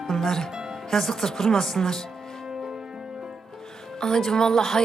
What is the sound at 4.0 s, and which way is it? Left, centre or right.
Speech, centre.